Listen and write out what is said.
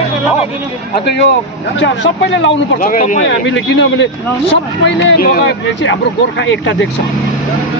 अन्त यो चाहिँ सबैले लाउनुपर्छ, तपाईँ हामीले, किनभने सबैले लगायो भने चाहिँ हाम्रो गोर्खा एकता देख्छ।